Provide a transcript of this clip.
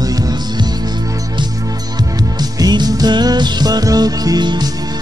Im też waroki.